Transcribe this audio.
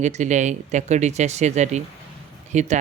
घेतलेली आहे. त्या कडीच्या शेजारी ही.